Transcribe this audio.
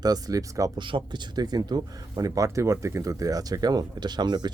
Sleeves কাপড় সব কিছুতেই কিন্তু মানে বাড়তি বাড়তি কিন্তু দেওয়া আছে, কেমন? এটা সামনে।